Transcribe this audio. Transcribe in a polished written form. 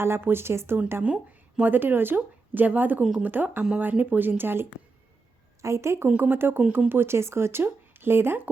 అలా పూజ చేస్తూ ఉంటాము. మొదటి రోజు జవ్వాదు కుంకుమతో అమ్మవారిని పూజించాలి. అయితే కుంకుమతో కుంకుమ పూజ చేసుకోవచ్చు, లేదా.